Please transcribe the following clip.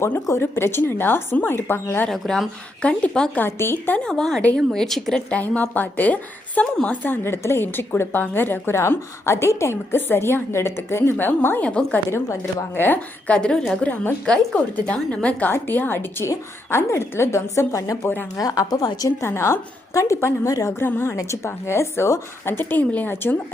பொண்ணுக்கு ஒரு பிரச்சனைனா சும்மா இருப்பாங்களா ரகுராம்? கண்டிப்பாக கார்த்தி தனாவா அடைய முயற்சிக்கிற டைமாக பார்த்து சம மாசம் அந்த இடத்துல என்ட்ரி கொடுப்பாங்க ரகுராம். அதே டைமுக்கு சரியாக அந்த இடத்துக்கு நம்ம மாயாவும் கதிரும் வந்துடுவாங்க. கதிரும் ரகுராமும் கை கோர்த்து தான் நம்ம கார்த்தியை அடித்து அந்த இடத்துல துவம்சம் பண்ண போகிறாங்க. அப்போவாச்சும் தனா கண்டிப்பாக நம்ம ரகுராமா அணைச்சிப்பாங்க. ஸோ அந்த டைம்லேயாச்சும்.